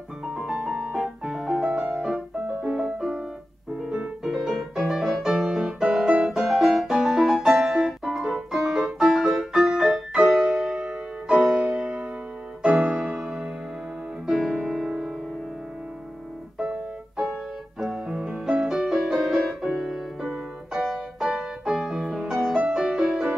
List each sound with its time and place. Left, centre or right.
0.3 s music: centre
3.7 s piano: centre
4.2 s music: centre
6.2 s piano: centre
6.9 s music: centre
13.1 s music: centre
16.7 s music: centre